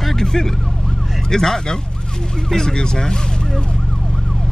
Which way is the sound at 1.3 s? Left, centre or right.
Centre.